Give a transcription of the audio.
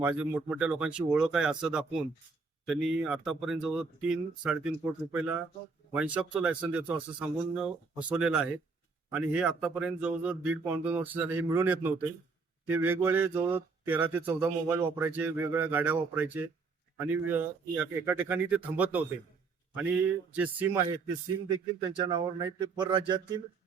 माझी मोठमोठ्या लोकांची ओळख आहे असं दाखवून त्यांनी आतापर्यंत जवळ 3-3.5 कोटी रुपयाला वाईनशॉपचं लायसन देतो असं सांगून फसवलेलं आहे. आणि हे आतापर्यंत जवळजवळ 1.5-1.75 वर्ष झाले हे मिळून येत नव्हते. ते वेगवेगळे जवळजवळ 13 ते 14 मोबाईल वापरायचे, वेगवेगळ्या गाड्या वापरायचे आणि एका ठिकाणी ते थांबत नव्हते. आणि जे सिम आहे ते सिम देखील त्यांच्या नावावर नाही, ते परराज्यातील.